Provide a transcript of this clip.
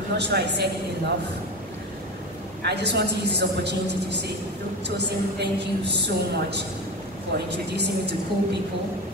I'm not sure I said it enough. I just want to use this opportunity to say, Tosin, thank you so much for introducing me to cool people.